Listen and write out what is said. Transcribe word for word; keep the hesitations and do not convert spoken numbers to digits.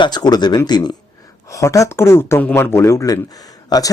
কাজ করে দেবেন তিনি। হঠাৎ করে উত্তম কুমার বলে উঠলেন, আচ্ছা।